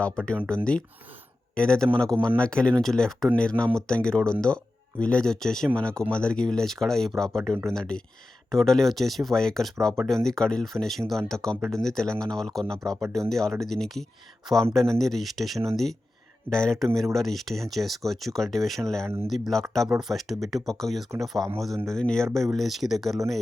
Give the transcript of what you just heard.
Property ఉంటుంది. ఏదైతే మనకు మన్నాకెల్లి నుంచి లెఫ్ట్ నిర్నా ముత్తంగి రోడ్ ఉందో, విలేజ్ వచ్చేసి మనకు మదర్గి విలేజ్ కాడ ఈ ప్రాపర్టీ ఉంటుందండి. టోటలీ వచ్చేసి 5 ఎకర్స్ ప్రాపర్టీ ఉంది. కడీల్ ఫినిషింగ్తో అంతా కంప్లీట్ ఉంది. తెలంగాణ వాళ్ళు కొన్న ప్రాపర్టీ ఉంది. ఆల్రెడీ దీనికి ఫామ్ 10 ఉంది, రిజిస్ట్రేషన్ ఉంది. డైరెక్ట్ మీరు కూడా రిజిస్ట్రేషన్ చేసుకోవచ్చు. కల్టివేషన్ ల్యాండ్ ఉంది. Black top road first bit. పక్కకు చూసుకుంటే ఫామ్ హౌస్ ఉంటుంది. నియర్ బై విలేజ్కి దగ్గరలోనే.